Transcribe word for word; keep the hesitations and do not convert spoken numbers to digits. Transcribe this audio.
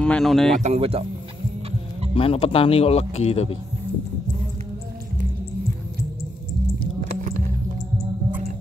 Menone Mateng wit tok. Menok petani kok legi tapi.